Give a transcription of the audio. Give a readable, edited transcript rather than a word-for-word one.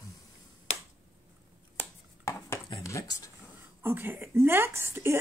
And next. Okay, next